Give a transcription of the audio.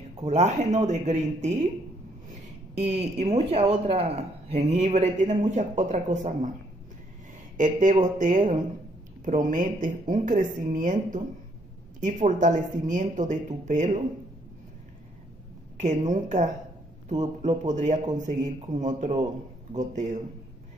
Colágeno de green tea y mucha otra, jengibre, tiene muchas otras cosas más. Este gotero promete un crecimiento y fortalecimiento de tu pelo que nunca tú lo podrías conseguir con otro gotero.